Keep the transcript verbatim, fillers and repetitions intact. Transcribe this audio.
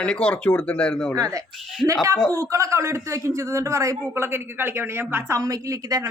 കുറച്ച് കൊടുത്തിട്ടുണ്ടായിരുന്നു അവള്. അതെ, എന്നിട്ട് ആ പൂക്കളൊക്കെ അവൾ എടുത്ത് വെക്കും ചെയ്തു. എന്നിട്ട് പറയും, പൂക്കളൊക്കെ എനിക്ക് കളിക്കാൻ വേണ്ടി, ഞാൻ സമ്മതിക്കില്ല, എനിക്ക് തരണം.